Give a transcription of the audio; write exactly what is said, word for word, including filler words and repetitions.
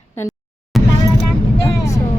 ನಾನು ಸೊ.